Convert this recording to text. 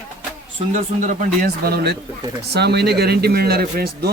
सुंदर सुंदर आपण डिझाईन्स बनवलेत. 6 महिने गॅरंटी मिळणार आहे फ्रेंड्स. दोन.